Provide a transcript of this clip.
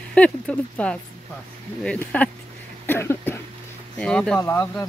Tudo passa. Tudo passa. Verdade. Só a palavra.